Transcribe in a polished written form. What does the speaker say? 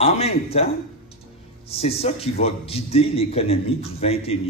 En même temps, c'est ça qui va guider l'économie du 21e.